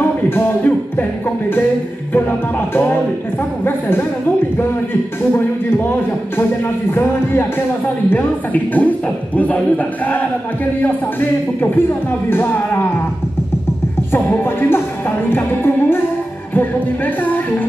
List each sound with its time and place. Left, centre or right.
0.0 s a man's voice: left
5.3 s a man's voice: left
8.7 s music: left
12.3 s a man's voice: left
14.1 s music: left